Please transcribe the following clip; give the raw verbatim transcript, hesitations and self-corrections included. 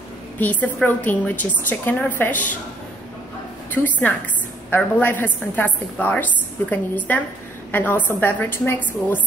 Piece of protein, which is chicken or fish. Two snacks. Herbalife has fantastic bars. You can use them. And also beverage mix. We will